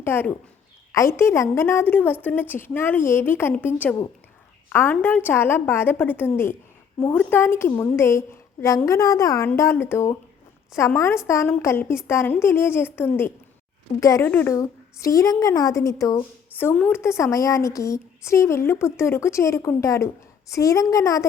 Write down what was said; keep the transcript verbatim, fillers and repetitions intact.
ఉంటారు. అయితే రంగనాథుడు వస్తున్న చిహ్నాలు ఏవీ కనిపించవు. ఆండాళ్ చాలా బాధపడుతుంది. ముహూర్తానికి ముందే రంగనాథ ఆండాలుతో సమాన స్థానం కల్పిస్తానని తెలియజేస్తుంది. గరుడు శ్రీరంగనాథునితో సుముహూర్త సమయానికి శ్రీ విల్లిపుత్తూరుకు చేరుకుంటాడు. శ్రీరంగనాథ.